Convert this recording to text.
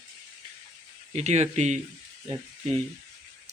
এটিও একটি।